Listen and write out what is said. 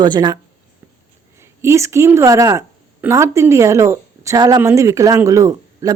యోజన. ఈ స్కీమ్ ద్వారా నార్త్ ఇండియాలో చాలామంది వికలాంగులు.